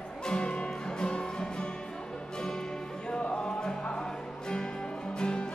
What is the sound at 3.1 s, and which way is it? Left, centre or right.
Music, left.